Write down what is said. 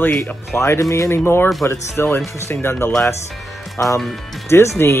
Apply to me anymore, but it's still interesting nonetheless. Disney.